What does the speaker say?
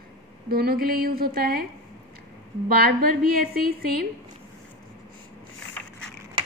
दोनों के लिए यूज होता है। बार्बर भी ऐसे ही सेम।